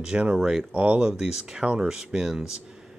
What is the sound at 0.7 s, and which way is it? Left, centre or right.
Speech, right.